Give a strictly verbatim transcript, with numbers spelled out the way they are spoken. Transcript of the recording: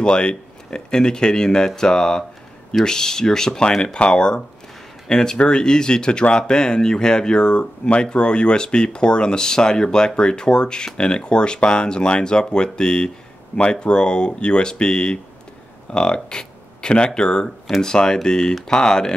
Light indicating that uh, you're, you're supplying it power. And it's very easy to drop in. You have your micro U S B port on the side of your BlackBerry Torch, and it corresponds and lines up with the micro U S B uh, connector inside the pod.